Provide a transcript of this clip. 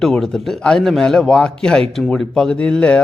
കൊടുത്തിട്ട് അതിന്റെ മേലെ ബാക്കി ഹൈറ്റും കൂടി പകുതിയിലേറെ.